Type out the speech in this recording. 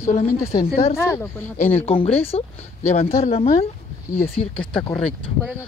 Solamente sentarse Sentado, pues, no en el Congreso, levantar la mano y decir que está correcto.